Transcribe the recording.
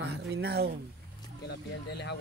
Arruinado. Que la piel de él es agua.